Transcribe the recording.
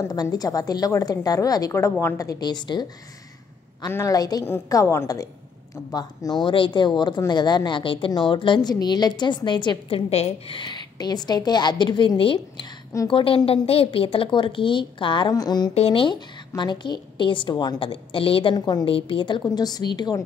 కొంతమంది చపాతీల్లో కూడా తింటారు, అది కూడా బాగుంటుంది టేస్ట్. అన్నంలో అయితే ఇంకా బాగుంటుంది. అబ్బా నోరైతే ఊరుతుంది కదా, నాకైతే నోట్లోంచి నీళ్ళు వచ్చేస్తున్నాయి చెప్తుంటే. టేస్ట్ అయితే అదిరిపోయింది. ఇంకోటి ఏంటంటే పీతల కూరకి కారం ఉంటేనే మనకి టేస్ట్ బాగుంటుంది, లేదనుకోండి పీతలు కొంచెం స్వీట్గా ఉంటాయి.